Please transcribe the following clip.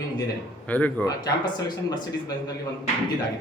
Engineering. Very good. Campus selection Mercedes ಬೆಂಜ್ನಲ್ಲಿ ಒಂದು ಹುಡುಗಿದಾಗಿದೆ.